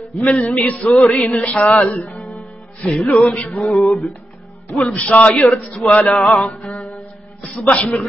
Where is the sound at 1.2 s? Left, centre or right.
Centre.